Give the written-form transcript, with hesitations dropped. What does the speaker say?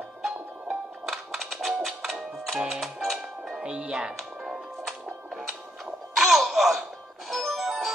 Ok. Hay à.